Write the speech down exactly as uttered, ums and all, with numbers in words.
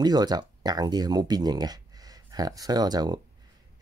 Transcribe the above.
呢個就硬啲，冇變形嘅，係啊，所以我就。